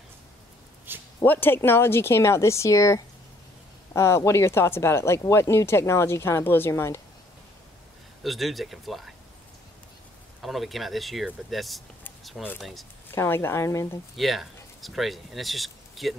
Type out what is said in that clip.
What technology came out this year? What are your thoughts about it? Like, what new technology kind of blows your mind? Those dudes that can fly. I don't know if it came out this year, but that's one of the things. Kind of like the Iron Man thing? Yeah, it's crazy. And it's just getting